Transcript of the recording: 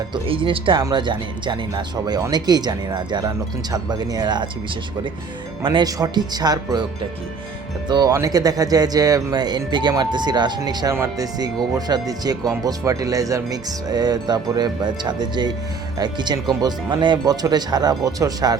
তো এই জিনিসটা আমরা জানি জানি না সবাই, অনেকেই জানি না, যারা নতুন ছাদ বাগানিয়ারা আছে বিশেষ করে, মানে সঠিক সার প্রয়োগটা কী। তো অনেকে দেখা যায় যে এনপিকে মারতেছি, রাসায়নিক সার মারতেছি, গোবর সার দিচ্ছি, compost fertiliser mix, তারপরে ছাদের যেই কিচেন কম্পোস্ট, মানে বছরে সারা বছর সার।